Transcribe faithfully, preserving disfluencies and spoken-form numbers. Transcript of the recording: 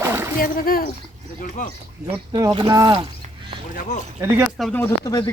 জড়তে হবে না, এদিকে আসতে হবে, তোমাকে ধরতে হবে এদিকে।